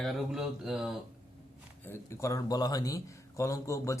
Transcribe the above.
11গুলো করার বলা হয়নি। কলঙ্ক।